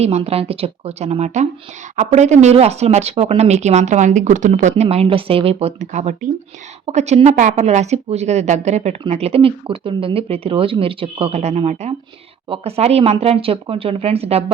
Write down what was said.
ఈ మంత్రాన్ని చెప్పుకోవచ్చు అన్నమాట. అప్పుడైతే మీరు అస్సలు మర్చిపోకుండా మీకు ఈ మంత్రం అనేది గుర్తుండిపోతుంది, మైండ్లో సేవ్ అయిపోతుంది. కాబట్టి ఒక చిన్న పేపర్లో రాసి పూజ గది దగ్గరే పెట్టుకున్నట్లయితే మీకు గుర్తుంటుంది, ప్రతిరోజు మీరు చెప్పుకోగలరు అన్నమాట. ఒక్కసారి ఈ మంత్రాన్ని చెప్పుకొని చూడండి ఫ్రెండ్స్. డబ్బు.